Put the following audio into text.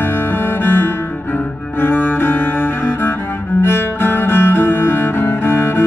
(no speech)